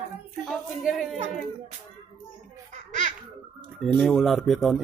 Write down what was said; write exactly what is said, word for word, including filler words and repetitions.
Oh, pinggirnya. Ini ular piton.